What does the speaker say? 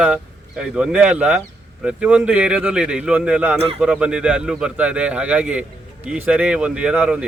ಇದು ಒಂದೇ ಅಲ್ಲ, ಪ್ರತಿಯೊಂದು ಏರಿಯಾದಲ್ಲೂ ಇದೆ. ಇಲ್ಲೂ ಒಂದೇ ಅಲ್ಲ, ಆನಂದಪುರ ಬಂದಿದೆ, ಅಲ್ಲೂ ಬರ್ತಾ ಇದೆ. ಹಾಗಾಗಿ ಈ ಸರಿ ಒಂದು ಏನಾದ್ರು ಒಂದು.